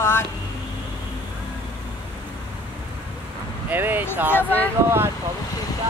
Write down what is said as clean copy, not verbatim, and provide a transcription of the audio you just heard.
Var. Evet, taze helva var, pamuk şeker.